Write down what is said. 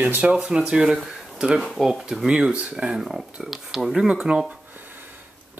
Hetzelfde natuurlijk. Druk op de mute en op de volumeknop.